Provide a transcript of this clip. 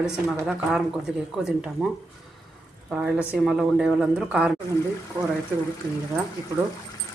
రాయలసీమ కదా, కారం కొద్దిగా ఎక్కువ తింటాము. రాయలసీమలో ఉండే వాళ్ళందరూ కారం ఉంది. కూర అయితే ఉడుకుతుంది కదా ఇప్పుడు.